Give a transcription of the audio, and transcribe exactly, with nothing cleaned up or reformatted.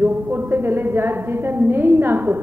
যোগ করতে গেলে যার যেটা নেই না করতে।